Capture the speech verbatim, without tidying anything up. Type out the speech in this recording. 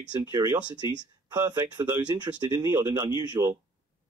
And curiosities, perfect for those interested in the odd and unusual.